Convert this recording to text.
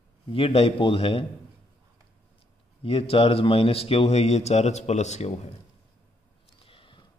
ये डाइपोल है, ये charge minus Q है, ये charge plus Q है।